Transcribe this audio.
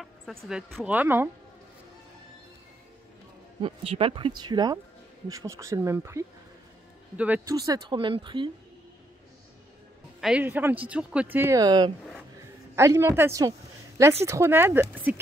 Ça doit être pour hommes. Hein. J'ai pas le prix de celui-là, mais je pense que c'est le même prix. Ils doivent tous être au même prix. Allez, je vais faire un petit tour côté alimentation. La citronnade, c'est